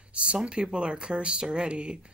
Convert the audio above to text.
Some people are cursed already.